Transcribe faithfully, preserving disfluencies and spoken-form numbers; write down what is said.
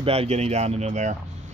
Bad getting down into there.